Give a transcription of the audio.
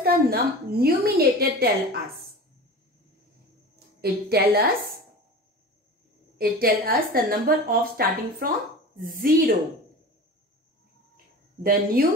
The numerator tell us? It tell us the number of starting from 0. The